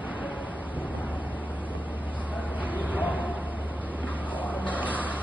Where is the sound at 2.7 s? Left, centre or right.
Right.